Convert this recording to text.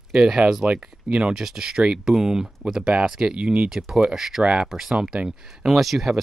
It has like, you know, just a straight boom with a basket. You need to put a strap or something, unless you have a